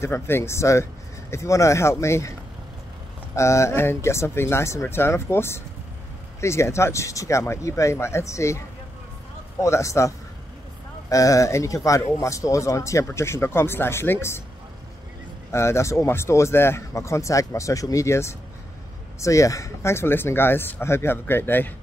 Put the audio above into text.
Different things. So if you want to help me and get something nice in return, of course, please get in touch. Check out my eBay, my Etsy, all that stuff. And you can find all my stores on tmprojection.com/links. That's all my stores there, my contact, my social medias. So yeah, thanks for listening, guys. I hope you have a great day.